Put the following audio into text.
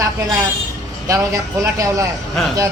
आपल्याला दरवाजा खुला ठेवला. त्या.